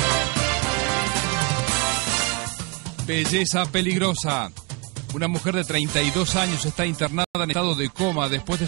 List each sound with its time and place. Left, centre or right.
0.0 s music: right
3.1 s speech: right